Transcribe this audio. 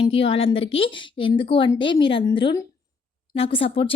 Thank you all అందరికీ. ఎందుకు అంటే మీరందరూ నాకు సపోర్ట్.